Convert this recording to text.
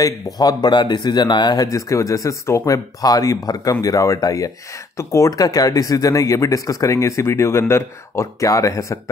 एक बहुत बड़ा डिसीजन आया है जिसकी वजह से स्टॉक में भारी भरकम गिरावट आई है। तो कोर्ट का क्या डिसीजन है ये भी डिस्कस करेंगे इसी वीडियो के अंदर, और क्या रह सकता।